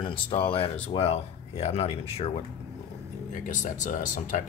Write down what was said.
And install that as well. Yeah, I'm not even sure what, I guess that's some type